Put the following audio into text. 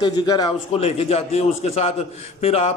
जिगर है उसको लेके जाते हो, उसके साथ फिर आप।